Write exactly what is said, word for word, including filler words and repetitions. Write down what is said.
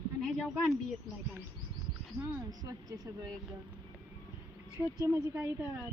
आणि ह्याच्यावर घाण बी येत नाही काय. हम्म, स्वच्छ सगळं एकदम. स्वच्छ म्हणजे काय इथं.